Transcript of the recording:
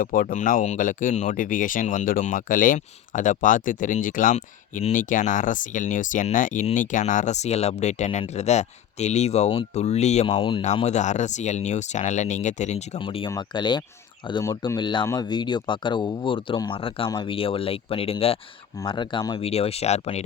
போட்டோம்னா உங்களுக்கு நோட்டிஃபிகேஷன் வந்துடும் மக்களே. அதை பார்த்து தெரிஞ்சுக்கலாம். இன்றைக்கான அரசியல் நியூஸ் என்ன, இன்றைக்கான அரசியல் அப்டேட் என்னன்றதை தெளிவாகவும் துல்லியமாகவும் நமது அரசியல் நியூஸ் சேனலை நீங்கள் தெரிஞ்சுக்க முடியும் மக்களே. அது மட்டும் இல்லாமல் வீடியோ பார்க்குற ஒவ்வொருத்தரும் மறக்காமல் வீடியோவை லைக் பண்ணிவிடுங்க, மறக்காமல் வீடியோவை ஷேர் பண்ணிவிடுங்க.